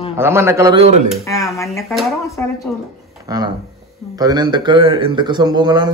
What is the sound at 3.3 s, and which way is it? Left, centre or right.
A man's voice, centre.